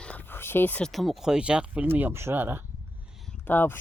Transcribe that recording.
Şey sırtımı koyacak bilmiyorum şuraya. Daha.